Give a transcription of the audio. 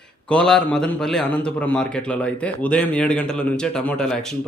కోలార్, మదనపల్లి, అనంతపురం మార్కెట్లలో అయితే ఉదయం 7 గంటల నుంచే టమోటాల యాక్షన్.